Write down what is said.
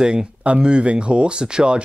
A moving horse, a charge.